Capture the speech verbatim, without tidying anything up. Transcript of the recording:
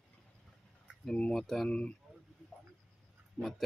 Ini muatan.